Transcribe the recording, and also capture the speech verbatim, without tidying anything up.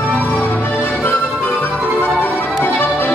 (no speech)